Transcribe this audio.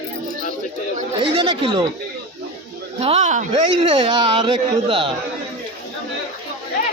এই যে নাকি লোক? হ্যাঁ। এই যে, আরে খুদা।